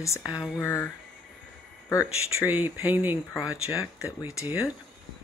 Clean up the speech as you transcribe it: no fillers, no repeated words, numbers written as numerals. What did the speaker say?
Is our birch tree painting project that we did.